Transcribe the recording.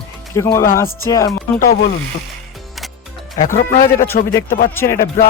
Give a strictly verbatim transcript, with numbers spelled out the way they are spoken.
কিরকমভাবে হাসছে, আর নামটাও বলুন। এখন আপনারা যেটা ছবি দেখতে পাচ্ছেন এটা।